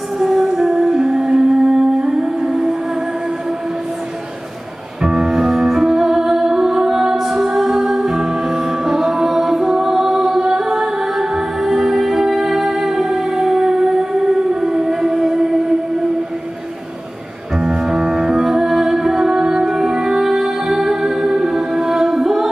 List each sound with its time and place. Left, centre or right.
0.2 s music: centre
5.0 s music: centre
7.2 s music: centre
17.6 s music: centre